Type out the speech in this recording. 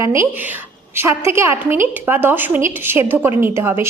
নেই। 7 থেকে 8 মিনিট বা 10 মিনিট সেদ্ধ করে নিতে হবে।